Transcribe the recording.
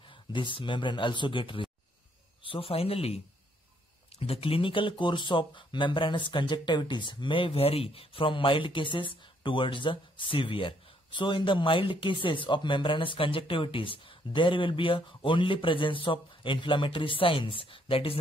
This membrane also get. So finally, the clinical course of membranous conjunctivitis may vary from mild cases towards the severe. So in the mild cases of membranous conjunctivitis, there will be a only presence of inflammatory signs, that is